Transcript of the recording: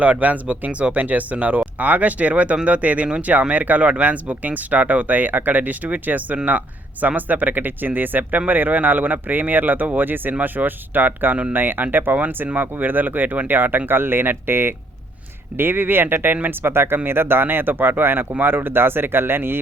Advance bookings open చేస్తున్నారు. August 29వ తేదీ నుంచి అమెరికాలో advance bookings start అవుతాయి. అక్కడ డిస్ట్రిబ్యూట్ చేస్తున్న సంస్థ ప్రకటించింది. September 24న ప్రీమియర్లతో OG cinema shows start కానున్నాయి. అంటే పవన్ సినిమాకు విడుదలకు ఎటువంటి ఆటంకాలు లేనట్టే. డివివి ఎంటర్టైన్మెంట్స్ పతాకం మీద దానయ్యతో పాటు ఆయన కుమారుడు దాసరి కళ్యాణ్ ఈ